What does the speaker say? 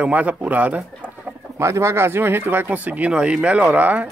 Mais apurada. Mas devagarzinho a gente vai conseguindo aí melhorar.